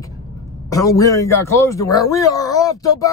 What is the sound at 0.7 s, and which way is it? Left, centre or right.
A man's voice, centre.